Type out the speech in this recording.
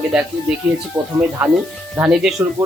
দেখিয়েছি প্রথমে ধানি দিয়ে শুরু।